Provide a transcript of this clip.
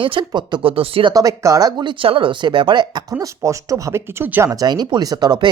প্রত্যক্ষদর্শীরা। তবে কারা গুলি চালালো সে ব্যাপারে এখনও স্পষ্টভাবে কিছু জানা যায়নি পুলিশের তরফে।